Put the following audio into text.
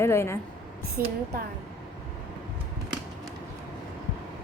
ได้เลยนะ สีน้ำตาล